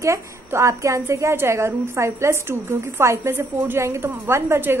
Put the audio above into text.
है, तो आपके आंसर क्या आ जाएगा, √5 प्लस 2, क्योंकि 5 में से 4 जाएंगे तो 1 बचेगा।